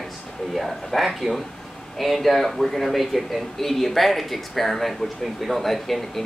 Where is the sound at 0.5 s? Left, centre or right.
Centre.